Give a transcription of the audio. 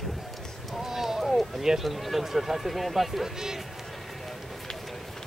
Oh, and yet when Leinster attack, there's no one back here.